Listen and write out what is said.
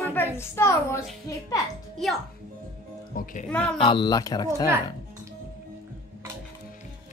Star Wars-klippet. Ja. Okej, med alla karaktärer.